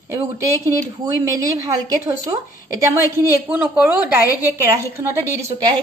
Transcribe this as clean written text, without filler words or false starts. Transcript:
এইবোৰ গোটেইখিনি ধুই মেলি ভালকৈ থৈছোঁ। এতিয়া মই এইখিনি একো নকৰোঁ, ডাইৰেক্ট এই কেৰাহীখনতে দি দিছোঁ। কেৰাহী।